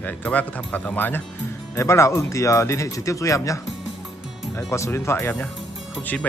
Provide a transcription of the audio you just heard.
Đấy, các bác cứ tham khảo thoải mái nhé. Đấy, bác nào ưng thì liên hệ trực tiếp giúp em nhé. Đấy, qua số điện thoại em nhé, 09.